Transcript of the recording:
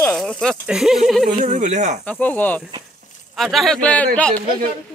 အတၢ်ဟဲကျဲ